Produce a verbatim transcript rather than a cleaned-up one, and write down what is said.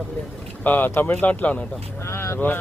ആ, തമിഴ്നാട്ടിലാണ് കേട്ടോ. അപ്പോൾ.